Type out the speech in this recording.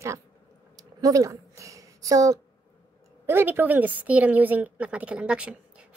Graph. Moving on. So we will be proving this theorem using mathematical induction.